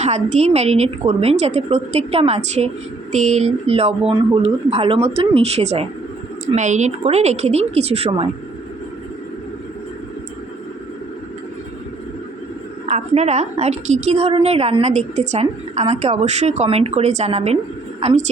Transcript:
হাত দিয়েই ম্যারিনেট করবেন যাতে প্রত্যেকটা মাছে তেল, লবণ, হলুদ ভালো মতন মিশে যায়। ম্যারিনেট করে রেখে দিন কিছু সময়। আপনারা আর কী কী ধরনের রান্না দেখতে চান আমাকে অবশ্যই কমেন্ট করে জানাবেন। আমি।